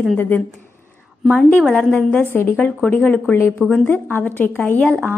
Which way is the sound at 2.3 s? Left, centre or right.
Left.